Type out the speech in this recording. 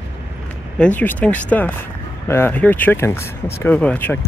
Interesting stuff. Here are chickens. Let's go check.